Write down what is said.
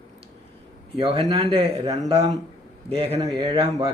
യോഹന്നാന്റെ രണ്ടാം ലേഖനം 7-ാം.